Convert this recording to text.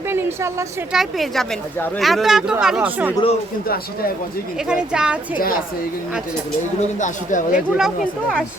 ইনশাল্লাহ সেটাই পেয়ে যাবেন। আচ্ছা, আরো এত এত কালেকশন। এগুলো কিন্তু 80 টাকা গজে কিন্তু। এখানে যা আছে। যা আছে এগুলো, এগুলো কিন্তু 80 টাকা গজে। এগুলোও কিন্তু।